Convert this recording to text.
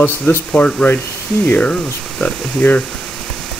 Plus this part right here, let's put that here.